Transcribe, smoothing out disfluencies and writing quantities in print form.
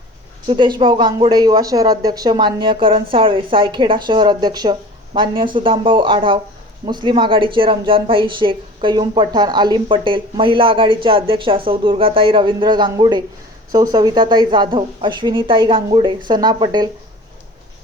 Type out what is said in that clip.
सुदेशभाऊ गांगुडे, युवा शहराध्यक्ष माननीय करण साळवे, सायखेडा शहर अध्यक्ष माननीय सुदामभाऊ आढाव, मुस्लिम आघाडीचे रमजानभाई शेख, कयूम पठाण, आलिम पटेल, महिला आघाडीच्या अध्यक्षा सौ दुर्गाताई रवींद्र गांगुडे, सौ सविताताई जाधव, अश्विनीताई गांगुडे, सना पटेल.